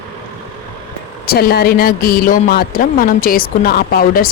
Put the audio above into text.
చల్లారిన గీలో మాత్రం మనం చేసుకున్న ఆ పౌడర్స్.